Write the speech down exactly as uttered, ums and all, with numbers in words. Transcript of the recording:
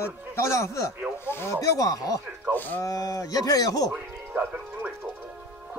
稻香死，呃，表观好，呃，叶片也厚。